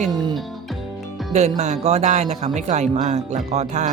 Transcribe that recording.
เดินมาก็ได้นะคะ ไม่ไกลมากแล้วก็ถ้า